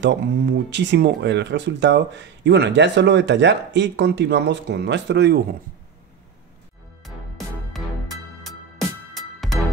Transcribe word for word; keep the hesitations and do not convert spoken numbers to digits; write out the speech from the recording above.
Muchísimo el resultado. Y bueno, ya es solo detallar y continuamos con nuestro dibujo.